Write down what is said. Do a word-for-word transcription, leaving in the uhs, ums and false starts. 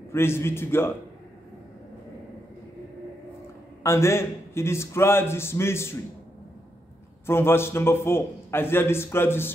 Praise be to God. And then he describes his ministry. From verse number four, Isaiah describes his